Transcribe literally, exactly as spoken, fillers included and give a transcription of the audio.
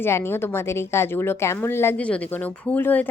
জানিও তোমাদের এই কাজগুলো কেমন লাগছে। যদি কোনো ভুল হয়ে।